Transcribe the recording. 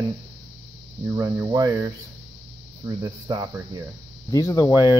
You run your wires through this stopper here. These are the wires.